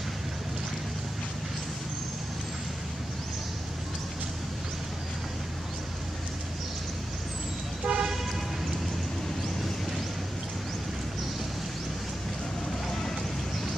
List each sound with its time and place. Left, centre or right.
7.8 s toot: right